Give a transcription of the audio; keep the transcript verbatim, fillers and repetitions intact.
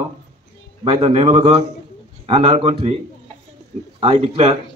By the name of God and our country, I declare.